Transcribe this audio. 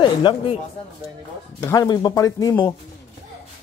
Lang kay daghan mo ipapalit nimo.